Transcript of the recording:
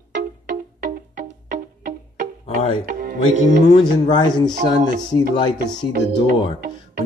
All right. Waking moons and rising sun that see light, that see the door. When